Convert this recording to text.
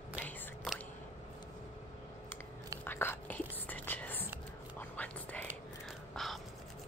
Basically, I got 8 stitches on Wednesday.